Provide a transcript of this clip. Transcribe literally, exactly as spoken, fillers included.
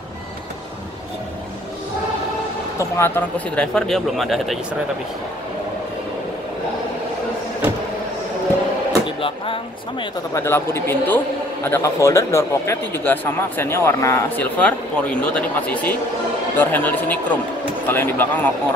Untuk pengaturan kursi driver dia belum ada head adjuster tapi. Di belakang sama ya, tetap ada lampu di pintu, ada cup holder, door pocket ini juga sama aksennya warna silver, power window tadi empat sisi, door handle di sini chrome. Kalau yang di belakang.